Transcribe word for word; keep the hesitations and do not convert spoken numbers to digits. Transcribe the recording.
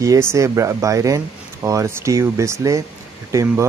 S A Byron और Steve बिस्ले, Tim.